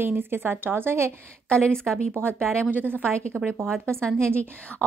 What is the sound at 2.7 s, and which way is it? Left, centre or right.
Speech, right.